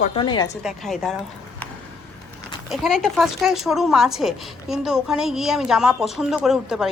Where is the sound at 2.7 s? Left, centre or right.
Centre.